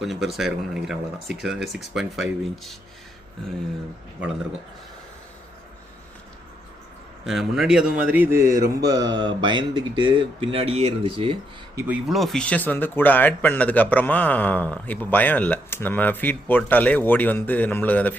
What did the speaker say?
கொஞ்சம் பெருசாக இருக்கும்னு நினைக்கிறேன். அவ்வளோதான். 6.5 இன்ச் வளர்ந்துருக்கும். முன்னாடி அது மாதிரி இது ரொம்ப பயந்துக்கிட்டு பின்னாடியே இருந்துச்சு. இப்போ இவ்வளோ ஃபிஷ்ஷஸ் வந்து கூட ஆட் பண்ணதுக்கு அப்புறமா இப்போ பயம் இல்லை. நம்ம ஃபீட் போட்டாலே ஓடி வந்து நம்மளை அந்த.